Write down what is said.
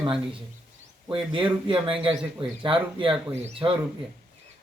માંગી છે. કોઈ 2 રૂપિયા માંગ્યા છે, કોઈ 4 રૂપિયા, કોઈ 6 રૂપિયા.